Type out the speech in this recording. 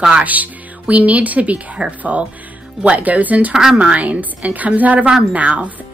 Gosh, we need to be careful what goes into our minds and comes out of our mouth.